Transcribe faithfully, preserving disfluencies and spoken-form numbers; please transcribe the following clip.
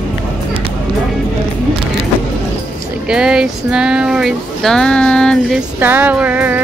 So guys, now it's done this tower.